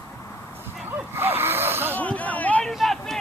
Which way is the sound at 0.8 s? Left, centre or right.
Right.